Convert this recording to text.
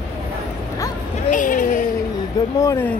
Hey, good morning.